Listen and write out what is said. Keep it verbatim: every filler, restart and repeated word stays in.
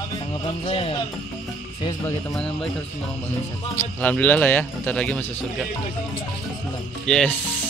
Tanggapan saya ya, saya sebagai teman yang baik harus menolong Bang Irsyad. Alhamdulillah lah ya, bentar lagi masuk surga. Senang. Yes.